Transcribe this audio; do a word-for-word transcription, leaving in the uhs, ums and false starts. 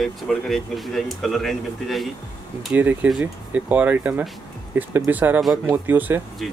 एक से बढ़कर एक मिलती जाएगी, कलर रेंज मिलती जाएगी। ये देखिए जी एक और आइटम है, इस पे भी सारा वर्क मोतियों से। जी।